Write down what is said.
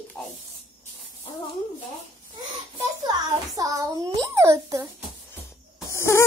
Vamos ver. Pessoal, só um minuto.